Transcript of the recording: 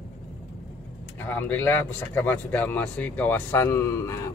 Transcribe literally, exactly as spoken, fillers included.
Alhamdulillah, Bus Rekaman sudah masuk kawasan.